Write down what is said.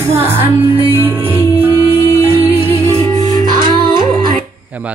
Vạn lý áo. Em.